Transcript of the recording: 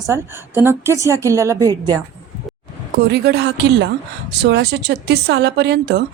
असाल तर नक्कीच ह्या किल्ल्याला भेट द्या. कोरीगड हा किल्ला 1636 सालापर्यंत.